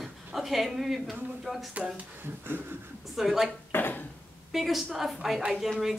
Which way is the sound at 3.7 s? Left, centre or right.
Left.